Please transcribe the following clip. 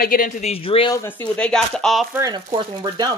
Get into these drills and see what they got to offer. And of course, when we're done,